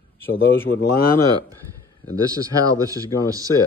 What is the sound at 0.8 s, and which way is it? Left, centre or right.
Speech, left.